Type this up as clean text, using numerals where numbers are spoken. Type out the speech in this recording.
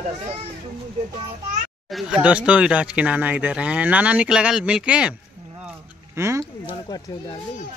दोस्तों, राज के नाना इधर हैं। नाना निक लगल मिलके? हम्म।